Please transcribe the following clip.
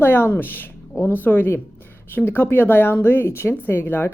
Dayanmış. Onu söyleyeyim. Şimdi kapıya dayandığı için sevgili